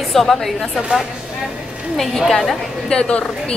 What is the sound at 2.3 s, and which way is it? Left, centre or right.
Speech, centre.